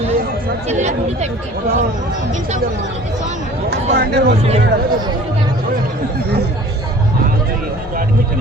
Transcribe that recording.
చిన్న గుడి కట్టి ఇంతకుముందు స్వామి.